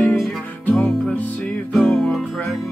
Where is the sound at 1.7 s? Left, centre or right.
Centre.